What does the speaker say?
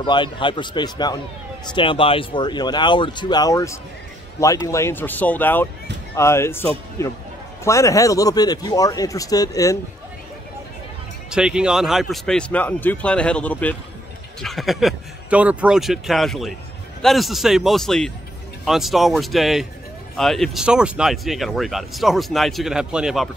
Ride Hyperspace Mountain. Standbys were, an hour to 2 hours. Lightning lanes are sold out. So, plan ahead a little bit if you are interested in taking on Hyperspace Mountain. Do plan ahead a little bit. Don't approach it casually. That is to say, mostly on Star Wars Day. If Star Wars Nights, you ain't got to worry about it. Star Wars Nights, you're going to have plenty of opportunity.